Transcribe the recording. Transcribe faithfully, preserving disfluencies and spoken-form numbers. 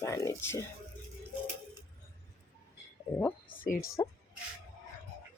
స్పానిచ్ seeds.